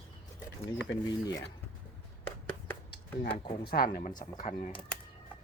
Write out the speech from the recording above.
ตรงนี้จะเป็นวีเนียร์ คืองานโครงสร้างเนี่ยมันสำคัญนะครับ